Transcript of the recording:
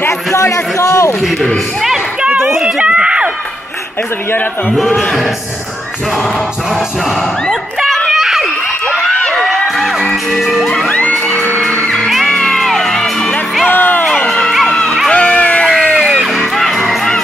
Let's go, let's go! Let's go, Ina! Ay, sabihan na to. Dance. Cha, cha, cha. Mugnaw yan! Let's go! Hey!